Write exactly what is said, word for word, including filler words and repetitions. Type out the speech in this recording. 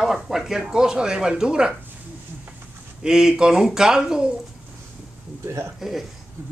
Cualquier cosa de verdura. Y con un caldo. Eh,